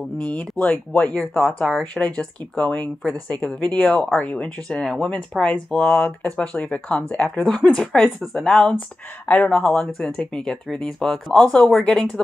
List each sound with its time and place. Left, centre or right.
0.2 s speech: centre
1.6 s speech: centre
9.5 s speech: centre